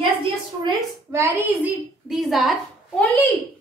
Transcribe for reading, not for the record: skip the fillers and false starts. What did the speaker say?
Yes, dear students, very easy these are. Only.